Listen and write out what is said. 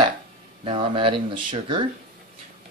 Now I'm adding the sugar.